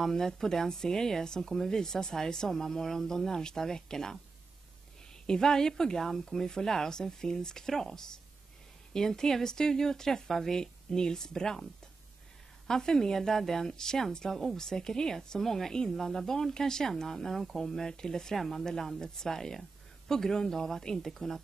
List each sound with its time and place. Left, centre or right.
0.0 s speech: centre
5.2 s speech: centre
12.6 s speech: centre